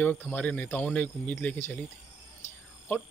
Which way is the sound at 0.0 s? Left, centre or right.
Left.